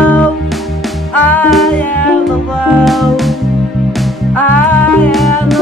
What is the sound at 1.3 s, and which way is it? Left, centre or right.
Music, centre.